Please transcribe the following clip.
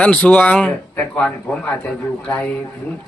ท่านสวง แต่ก่อนผมอาจจะอยู่ไกลถึง